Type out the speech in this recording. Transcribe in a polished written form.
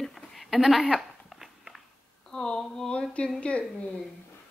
And then I have... Oh, it didn't get me.